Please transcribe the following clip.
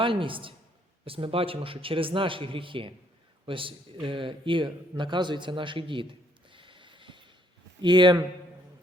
Реальність, ось ми бачимо, що через наші гріхи ось і наказуються наші діти. І